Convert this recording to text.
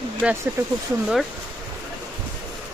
ব্রেসলেটটা খুব সুন্দর।